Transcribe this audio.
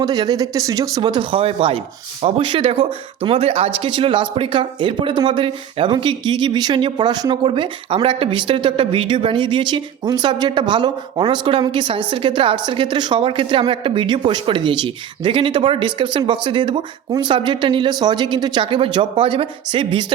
মধ্যে যাতে দেখতে সুযোগ সুবিধা হয় পাই। অবশ্যই দেখো, তোমাদের আজকে ছিল লাস্ট পরীক্ষা। এরপরে তোমাদের এবং কি কী কী বিষয় নিয়ে পড়াশোনা করবে, আমরা একটা বিস্তারিত একটা ভিডিও বানিয়ে দিয়েছি। কোন সাবজেক্টটা ভালো অনার্স করে, এমনকি সায়েন্সের ক্ষেত্রে, আর্টসের ক্ষেত্রে, সবার ক্ষেত্রে আমি একটা ভিডিও পোস্ট করে দিয়েছি, দেখে নিতে পারো। ডিসক্রিপশন বক্সে দিয়ে দেবো কোন সাবজেক্টটা নিলে সহজে কিন্তু চাকরি বা জব পাওয়া যাবে সেই বিস্তারিত।